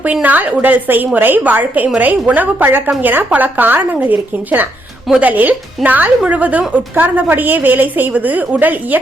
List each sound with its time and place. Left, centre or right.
0.0 s a woman's voice: right